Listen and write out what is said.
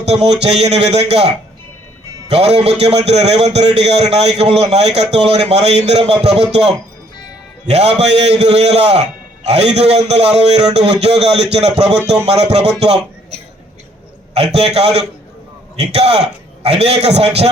ప్రభుత్వము చేయని విధంగా గౌరవ ముఖ్యమంత్రి రేవంత్ రెడ్డి గారి నాయకత్వంలోని మన ఇందిరమ్మ ప్రభుత్వం 55,562 ఉద్యోగాలు ఇచ్చిన ప్రభుత్వం మన ప్రభుత్వం. అంతేకాదు, ఇంకా అనేక సంక్షేమ.